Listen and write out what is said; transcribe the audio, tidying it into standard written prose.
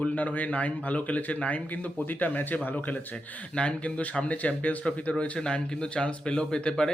খুলনার হয়ে নাইম ভালো খেলেছে। নাইম কিন্তু প্রতিটা ম্যাচে ভালো খেলেছে। নাইম কিন্তু সামনে চ্যাম্পিয়ন্স ট্রফিতে রয়েছে, নাইম কিন্তু চান্স পেলেও পেতে পারে।